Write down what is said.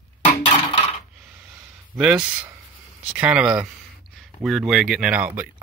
This is kind of a weird way of getting it out, but